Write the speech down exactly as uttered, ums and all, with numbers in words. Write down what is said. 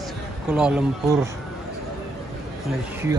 Kuala Lumpur, Malaysia.